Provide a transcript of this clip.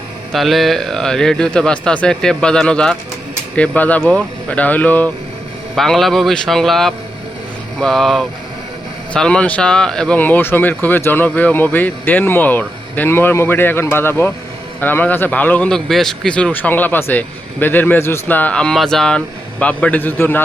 তাহলে রেডিওতে বাজতে আছে, টেপ বাজানো যাক, টেপ বাজাবো। এটা হলো বাংলা মুভির সংলাপ, সালমান শাহ এবং মৌসুমীর খুবই জনপ্রিয় মুভি দেনমোহর। দেনমোহর মুভিটাই এখন বাজাবো। আর আমার কাছে ভালো কিন্তু বেশ কিছু সংলাপ আছে, বেদের মেয়ে জোৎস্না, আম্মা জান, বাপবেটি যুদ্ধ।